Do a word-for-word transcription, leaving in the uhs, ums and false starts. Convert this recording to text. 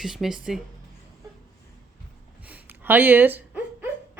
Küsmesi. Hayır.